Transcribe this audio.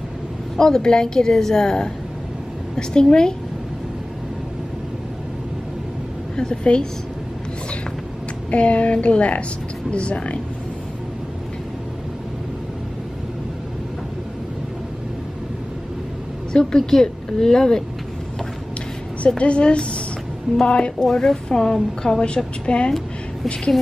Oh, the blanket is a stingray. Has a face. And the last design. Super cute. I love it. So this is my order from Kawaii Shop Japan, which came